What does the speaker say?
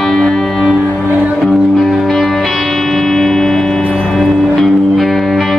(no speech)